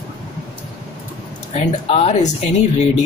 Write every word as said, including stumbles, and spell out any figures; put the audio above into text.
and R is any radius.